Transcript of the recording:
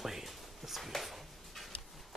Wait, that's beautiful.